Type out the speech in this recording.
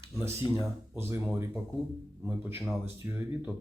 Насіння озимого ріпаку ми починали з TUAV, тобто.